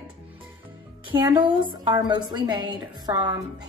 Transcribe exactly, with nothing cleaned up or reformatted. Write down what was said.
Candles are mostly made from